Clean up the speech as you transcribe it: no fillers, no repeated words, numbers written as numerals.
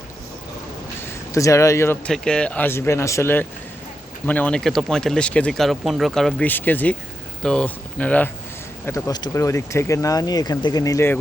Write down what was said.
তো যারা ইউরোপ থেকে আসবেন আসলে মানে অনেকে তো 45 কেজি, কারো 15, কারো 20 কেজি। তো আপনারা এত কষ্ট করে ওদিক থেকে না নিয়ে এখান থেকে নিলে।